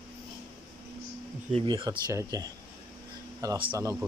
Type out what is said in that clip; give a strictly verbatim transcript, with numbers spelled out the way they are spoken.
ये भी ख़दशा है कि रास्ता ना।